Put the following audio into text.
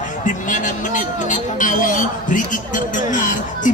Di mana menit-menit awal free kick terdengar.